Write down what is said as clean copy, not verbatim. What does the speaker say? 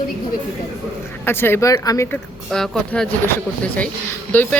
আচ্ছা, এবার আমি একটা কথা জিজ্ঞাসা করতে চাই। দ্বৈপায়ন।